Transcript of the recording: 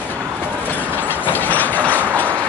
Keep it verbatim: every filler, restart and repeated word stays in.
(no speech)